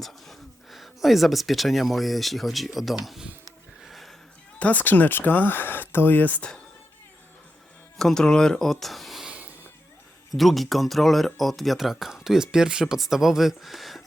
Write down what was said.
No i zabezpieczenia moje, jeśli chodzi o dom. Ta skrzyneczka to jest drugi kontroler od wiatraka. Tu jest pierwszy podstawowy.